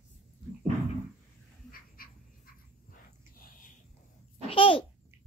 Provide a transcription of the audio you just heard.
Hey.